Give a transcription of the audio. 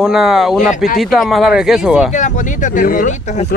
Una pitita más larga que eso, va. Sí, quedan bonitos, delgaditos.